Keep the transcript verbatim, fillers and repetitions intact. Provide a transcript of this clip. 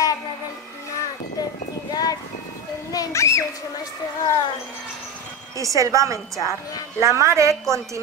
Terra del nas per tirar el menja sense mastegar. I se'l va menjar. La mare continuà.